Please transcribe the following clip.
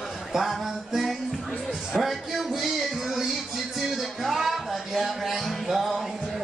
Find other things, break your will, lead you to the call of your rainbow.